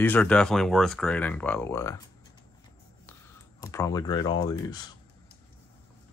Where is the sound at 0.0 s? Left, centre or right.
Centre.